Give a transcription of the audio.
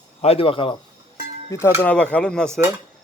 Haydi bakalım. Bir tadına bakalım nasıl.